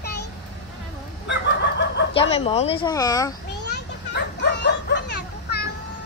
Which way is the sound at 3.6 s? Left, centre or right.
Left.